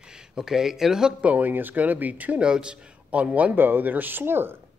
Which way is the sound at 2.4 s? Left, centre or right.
Centre.